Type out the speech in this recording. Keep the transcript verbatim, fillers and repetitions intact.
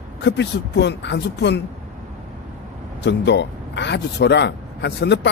커피 스푼 한 스푼 정도, 아주 소량 한 서너.